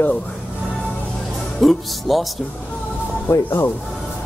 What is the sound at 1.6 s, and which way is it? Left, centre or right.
Speech, centre.